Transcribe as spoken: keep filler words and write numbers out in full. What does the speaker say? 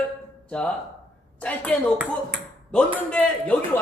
자, 짧게 놓고 넣는데 여기로.